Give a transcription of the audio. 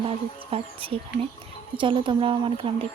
বাজছে এখানে। চলো তোমরাও আমার গ্রামটা।